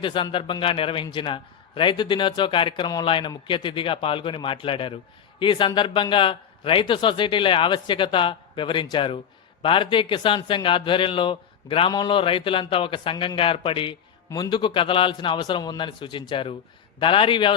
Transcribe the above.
సందర్భంగా నిర్వహించిన రైతు దినోత్సవ కార్యక్రమంలో ఆయన ముఖ్య అతిథిగా పాల్గొని మాట్లాడారు. ఈ సందర్భంగా రైతు సొసైటీల ఆవశ్యకత వివరించారు. భారతీయ కిసాన్ సంఘ్ ఆధ్వర్యంలో గ్రామంలో రైతులంతా ఒక సంఘంగా ఏర్పడి ముందుకు కదలాల్సిన అవసరం ఉందని సూచించారు. దళారీ వ్యవస్థ.